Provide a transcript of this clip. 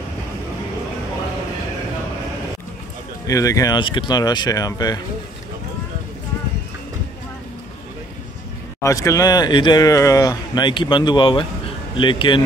ये देखें आज कितना रश है यहाँ पे। आजकल ना इधर नाइकी बंद हुआ हुआ है, लेकिन।